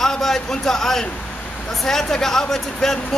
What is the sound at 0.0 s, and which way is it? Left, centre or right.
Speech, centre.